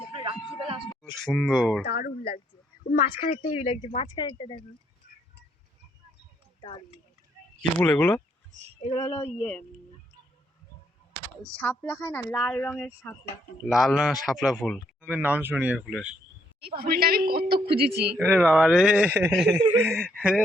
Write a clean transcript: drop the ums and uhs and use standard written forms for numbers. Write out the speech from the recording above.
রাত্রিবেলা সুন্দর, দারুণ লাগছে। মাঝখানেরটা হেভি লাগছে, মাঝখানেরটা দেখো, দারুণ। কি ফুল এগুলো? এগুলো হলো ইয়ে শাপলা খায় না, লাল রঙের শাপলা ফুল। লাল রঙের শাপলা ফুল। নাম শুনি এই ফুলের। এই ফুলটা আমি কত খুঁজেছি। আরে বাবা রে।